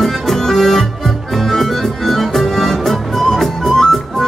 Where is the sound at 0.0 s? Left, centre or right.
Centre.